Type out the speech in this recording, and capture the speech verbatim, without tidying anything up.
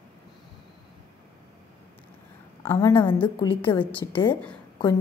அவனை வந்து குளிக்க வச்சுட்டு கொஞ்சம்.